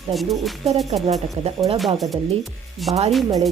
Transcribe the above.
ರಂದು ಉತ್ತರ ಕರ್ನಾಟಕದ ಒಳಭಾಗದಲ್ಲಿ ಭಾರೀ ಮಳೆ.